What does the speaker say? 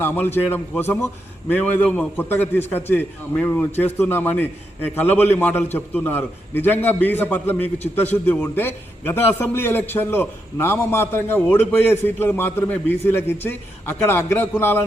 అమలు చేయడం కోసము మేమేదో కొత్తగా తీసుకొచ్చి మేము చేస్తున్నామని కళ్ళబొల్లి మాటలు చెప్తున్నారు. నిజంగా బీసీ పట్ల మీకు చిత్తశుద్ధి ఉంటే గత అసెంబ్లీ ఎలక్షన్లో నామమాత్రంగా ఓడిపోయే సీట్లను మాత్రమే బీసీలకు ఇచ్చి అక్కడ అగ్ర కులాలను